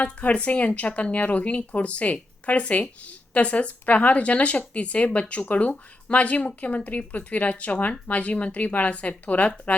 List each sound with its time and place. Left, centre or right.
0.0 s speech: left